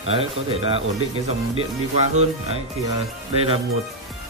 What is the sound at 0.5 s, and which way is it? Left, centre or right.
Speech, centre.